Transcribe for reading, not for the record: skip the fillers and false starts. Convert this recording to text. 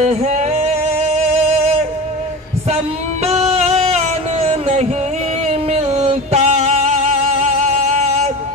हैं, सम्मान नहीं मिलता।